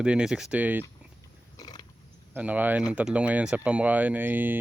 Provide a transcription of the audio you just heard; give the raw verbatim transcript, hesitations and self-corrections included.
Din ay sixty-eight. Ang nakain ng tatlo ngayon sa pamakain ay.